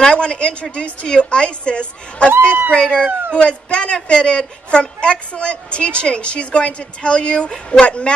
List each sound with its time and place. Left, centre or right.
0.0 s a woman's voice: left
2.4 s speech: right
2.7 s a woman's voice: left